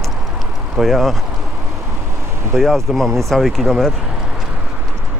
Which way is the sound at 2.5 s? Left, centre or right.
Centre.